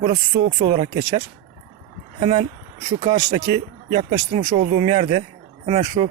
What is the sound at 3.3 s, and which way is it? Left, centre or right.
Speech, right.